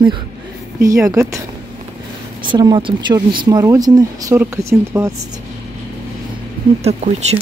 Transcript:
Ягод с ароматом черной смородины 41,20. Вот такой чай.